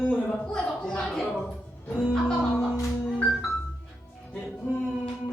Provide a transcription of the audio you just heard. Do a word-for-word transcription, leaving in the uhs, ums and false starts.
해봐. 우 해봐. 우 이렇게. 아빠 아빠. 음. 음.